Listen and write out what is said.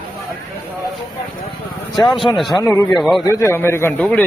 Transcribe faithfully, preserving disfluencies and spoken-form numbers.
ચારસો ને છન્નું રૂપિયા ભાવ થયો છે અમેરિકન ટુકડી.